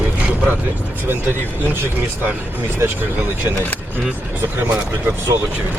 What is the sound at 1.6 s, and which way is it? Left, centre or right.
Speech, right.